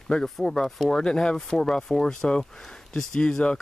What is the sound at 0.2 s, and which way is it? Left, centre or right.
Speech, centre.